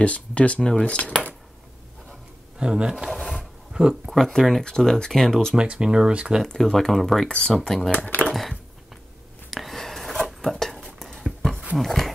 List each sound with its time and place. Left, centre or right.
0.0 s speech: left
0.6 s speech: centre
2.6 s speech: centre
3.1 s a sound: centre
3.3 s a sound: centre
4.4 s speech: centre
5.6 s speech: centre
6.6 s speech: centre
7.2 s speech: centre
7.5 s speech: centre
8.3 s a sound: centre
11.7 s dog: centre